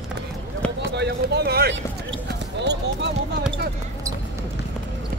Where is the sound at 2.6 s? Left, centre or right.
Right.